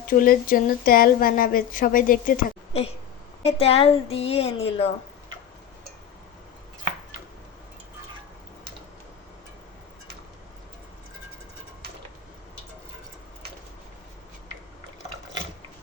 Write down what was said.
চুলের জন্য তেল বানাবে, সবাই দেখতে থাক। তেল দিয়ে নিল।